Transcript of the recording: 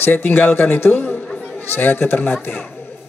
Saya tinggalkan itu, saya ke Ternate.